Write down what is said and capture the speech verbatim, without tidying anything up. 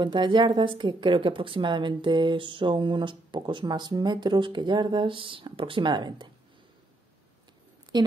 Yardas, que creo que aproximadamente son unos pocos más metros que yardas, aproximadamente. Y